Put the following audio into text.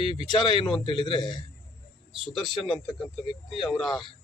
ಈ ವಿಚಾರ ಏನು ಅಂತ ಹೇಳಿದ್ರೆ, ಸುದರ್ಶನ್ ಅಂತಕ್ಕಂಥ ವ್ಯಕ್ತಿ ಅವರ